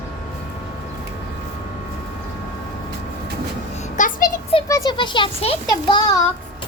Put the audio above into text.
কসমেটিক্সের পাশাপাশি আছে একটা বক্স।